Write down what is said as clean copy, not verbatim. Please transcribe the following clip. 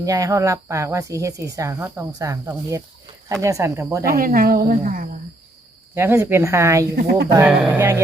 ใหญ่เฮารับปากว่าสิเฮ็ดสิสร้างเฮาต้องสร้างต้องเฮ็ดคันจังซั่นก็บ่ได้ ต้องเฮ็ดทางเราก็มันหาละ แล้วก็สิเป็นหายอยู่บ่บาน